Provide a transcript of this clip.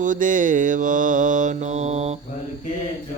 દેવનો. ભલકે.